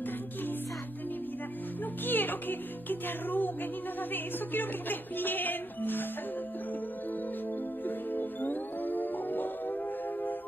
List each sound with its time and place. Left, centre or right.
2.0 s music: left
7.8 s music: left